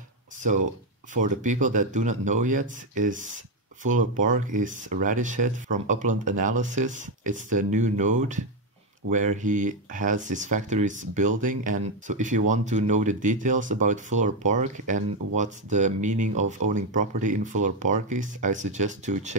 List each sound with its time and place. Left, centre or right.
1.1 s speech: centre